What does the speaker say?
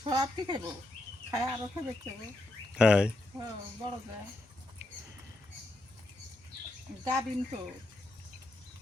সব কি খাইবো, খায় আরো খাবে খাইবো। তাই? হ্যাঁ, বড় যায় গাবিন তো।